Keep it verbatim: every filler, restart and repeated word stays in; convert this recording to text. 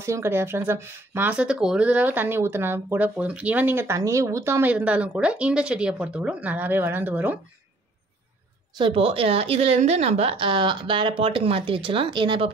அவசியம் கிடையாது ஃப்ரெண்ட்ஸ். மாதத்துக்கு ஒரு தடவை தண்ணி ஊற்றினா கூட போதும். ஈவன் நீங்கள் தண்ணியே ஊற்றாமல் இருந்தாலும் கூட இந்த செடியை பொறுத்தவரைக்கும் நல்லாவே வளர்ந்து வரும். ஸோ இப்போது இதிலேருந்து நம்ம வேறு பாட்டுக்கு மாற்றி வச்சலாம். ஏன்னா இப்போ